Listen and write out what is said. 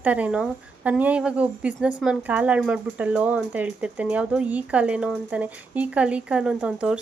ತರೇನೋ ಅನ್ಯಾಯವಾಗಿ ಒಬ್ಬ business man ಕಾಲು ಹಾಳು ಮಾಡಿಬಿಟ್ಟಲ್ಲೋ ಅಂತ ಹೇಳ್ತಿರ್ತಾನೆ. ಯಾವುದೋ ಈ ಕಾಲೇನೋ ಅಂತಾನೆ, ಈ ಕಾಲು ಈ ಕಾಲು ಅಂತ ಅವ್ನು.